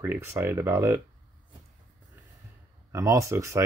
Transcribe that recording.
Pretty excited about it. I'm also excited.